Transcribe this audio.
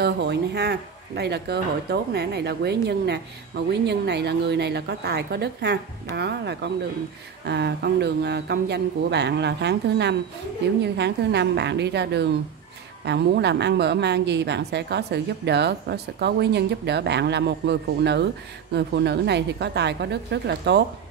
Cơ hội này ha, đây là cơ hội tốt nè, này là quý nhân nè, mà quý nhân này là người này là có tài có đức ha. Đó là con đường công danh của bạn là tháng thứ năm. Nếu như tháng thứ năm bạn đi ra đường, bạn muốn làm ăn mở mang gì, bạn sẽ có sự giúp đỡ, có quý nhân giúp đỡ bạn là một người phụ nữ. Người phụ nữ này thì có tài có đức rất là tốt.